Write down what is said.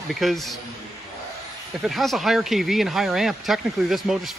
Because if it has a higher KV and higher amp, technically this motor's